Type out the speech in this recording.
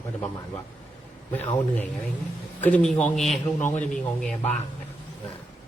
ก็จะประมาณว่า ไม่เอาเหนื่อยอะไรเงี้ยก็จะมีงองแงลูกน้องก็จะมีงองแงบ้างนะ